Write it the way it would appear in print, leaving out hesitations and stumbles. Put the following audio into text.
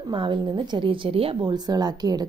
മാവിൽ നിന്ന് ചെറിയ ചെറിയ ബോൾസുകളാക്കി എടുക്കാം.